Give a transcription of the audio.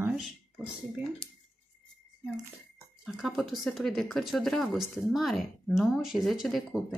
Posibil. Ia uite. La capătul setului de cărți o dragoste mare, 9 și 10 de cupe.